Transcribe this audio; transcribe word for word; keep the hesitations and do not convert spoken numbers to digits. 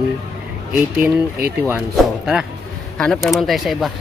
eighteen eighty-one. So tara, hanap naman tayo sa iba.